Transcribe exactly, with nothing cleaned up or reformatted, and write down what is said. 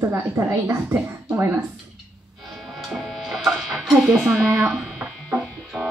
人がいたらいいなって思います。背景少年よ。